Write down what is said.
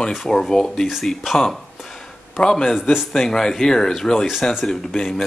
24 volt DC pump. Problem is, this thing right here is really sensitive to being